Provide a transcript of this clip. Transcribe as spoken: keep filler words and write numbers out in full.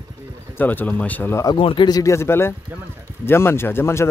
चलो चलो माशाअल्लाह। अगों हुण केड़ी सिटी असी पहले? जमन शाह। जमन शाह। जमन शाह।